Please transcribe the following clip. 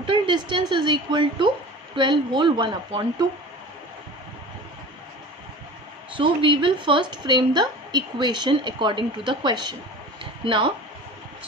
Total distance is equal to 12 whole 1 upon 2. So we will first frame the equation according to the question. Now